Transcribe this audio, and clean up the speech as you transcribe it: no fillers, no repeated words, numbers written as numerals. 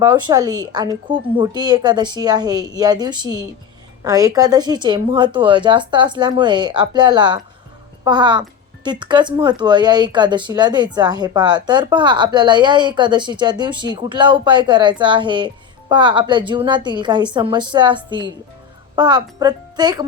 प्रभावशाली आणि खूप मोठी एकादशी आहे. या दिवशी एकादशीचे महत्त्व जास्त असल्यामुळे आपल्याला पहा तितकंच महत्त्व या एकादशीला द्यायचं आहे. पहा तर पहा, आपल्याला या एकादशीच्या दिवशी कुठला उपाय करायचा आहे. पहा, आपल्या जीवनातील काही समस्या असतील, पहा प्रत्येक.